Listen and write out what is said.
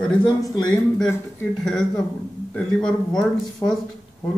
Carism claimed that it has delivered world's first